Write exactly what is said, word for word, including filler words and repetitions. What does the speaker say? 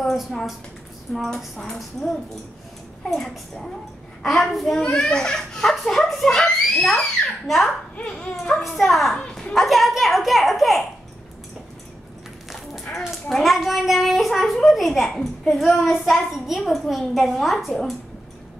Small, small slime smoothie. Hi, Huxa. I have a feeling this is Huxa, Huxa, Huxa. No, no. Huxa. Okay, okay, okay, okay. We're not doing the mini slime smoothie then, because little Miss Sassy Diva Queen doesn't want to.